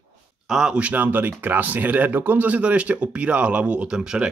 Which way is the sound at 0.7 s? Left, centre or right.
Right.